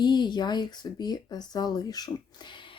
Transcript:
І я їх собі залишу.